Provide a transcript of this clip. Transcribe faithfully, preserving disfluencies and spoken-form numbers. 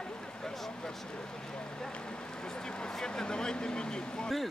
Пусті пакети давайте мені.